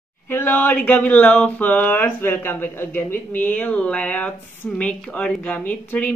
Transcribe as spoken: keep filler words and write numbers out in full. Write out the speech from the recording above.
Hello origami lovers, welcome back again with me. Let's make origami three.